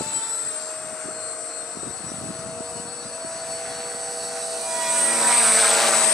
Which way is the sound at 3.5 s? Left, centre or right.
Centre.